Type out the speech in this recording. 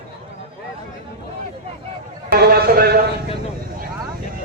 मागोवा.